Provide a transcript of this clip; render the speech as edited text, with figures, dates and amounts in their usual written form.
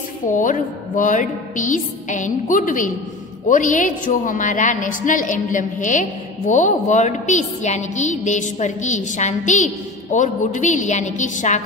For world peace and goodwill. और ये जो हमारा नेशनल एम्बलम है वो वर्ल्ड पीस यानी कि देश भर की शांति और गुडविल यानी कि